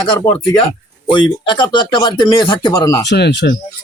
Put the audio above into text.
থাকার পর থেকে ওই একা তো একটা বাড়িতে মেয়ে থাকতে পারে না। শুনেন শুনেন।